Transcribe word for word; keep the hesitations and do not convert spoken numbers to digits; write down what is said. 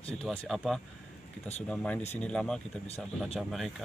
Situasi apa, kita sudah main di sini lama, kita bisa belajar mereka.